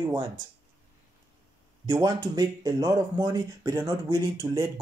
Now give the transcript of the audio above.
Want. They want to make a lot of money, but they're not willing to let